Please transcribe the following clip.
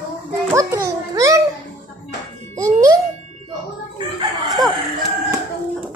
O, train, train. Inin. Go.